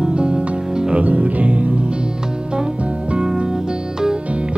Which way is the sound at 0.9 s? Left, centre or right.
Right.